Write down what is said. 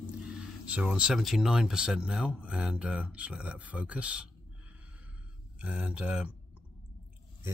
So we're on 79% now, and just let that focus. And